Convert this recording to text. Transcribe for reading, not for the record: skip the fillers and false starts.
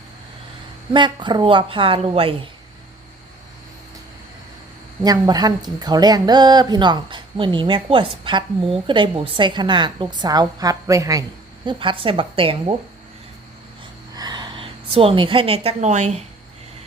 แม่ครัวพารวย ยังบ่ทันกินข้าวแลงเด้อพี่น้องมื้อนี้แม่ครัวสิผัดหมูคือได้บุใส่ขนาดลูกสาวผัดไว้ให้คือผัดใส่บักแตงบุ ช่วงนี้ไข่แหน่จักหน่อย